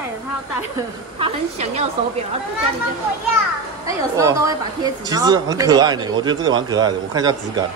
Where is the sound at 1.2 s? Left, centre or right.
Centre.